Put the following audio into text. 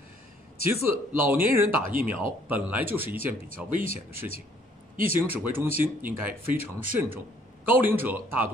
其次，老年人打疫苗本来就是一件比较危险的事情，疫情指挥中心应该非常慎重。高龄者大多。